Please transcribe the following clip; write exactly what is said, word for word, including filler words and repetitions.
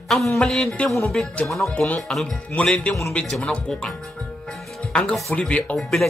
An maliyɛnden minnu bɛ jamana kɔnɔ ani maliyɛnden minnu bɛ jamana kɔ kan, an ka foli bɛ aw bɛɛ.